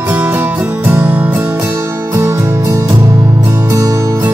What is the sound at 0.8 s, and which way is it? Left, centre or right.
Music, right.